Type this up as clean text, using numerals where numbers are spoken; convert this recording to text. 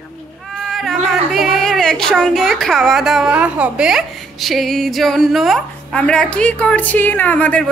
আর আমাদের একসঙ্গে খাওয়া দাওয়া হবে, সেই জন্য আমরা কি করছি না আমাদের।